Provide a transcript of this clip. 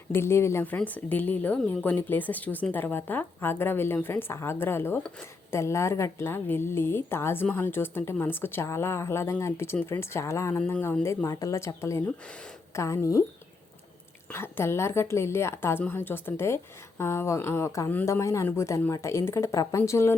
ఢిల్లీ వెళ్ళాం ఫ్రెండ్స్. ఢిల్లీలో మేము కొన్ని ప్లేసెస్ చూసిన తర్వాత ఆగ్రా వెళ్ళాం ఫ్రెండ్స్. ఆగ్రాలో తెల్లారగట్ల వెళ్ళి తాజ్మహల్ చూస్తుంటే మనసుకు చాలా ఆహ్లాదంగా అనిపించింది ఫ్రెండ్స్. చాలా ఆనందంగా ఉంది, మాటల్లో చెప్పలేను. కానీ తెల్లారగట్ల వెళ్ళి తాజ్మహల్ చూస్తుంటే ఒక అందమైన అనుభూతి అనమాట. ఎందుకంటే ప్రపంచంలో.